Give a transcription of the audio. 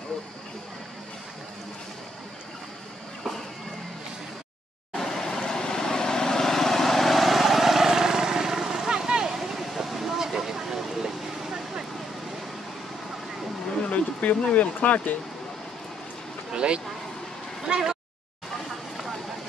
លេងពីមនេះវាមិនខ្លាចទេ។ លេខ។